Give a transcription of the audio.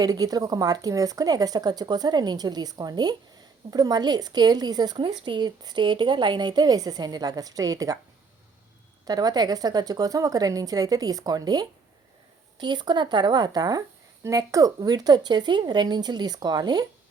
7 గీతలకు ఒక మార్కింగ్ వేసుకుని ఎగస్ట్రా ఖర్చు కోసం 2 ఇంచులు తీసుకోండి. ఇప్పుడు మళ్ళీ స్కేల్ తీసేసుకుని స్ట్రేట్గా లైన్ అయితే వేసేసేయండి ఇలాగ స్ట్రేట్గా. తర్వాత ఎగస్ట్రా ఖర్చు కోసం ఒక 2 ఇంచులు అయితే తీసుకోండి. తీసుకున్న తర్వాత నెక్ విడ్త్ వచ్చేసి 2 ఇంచులు తీసుకోవాలి.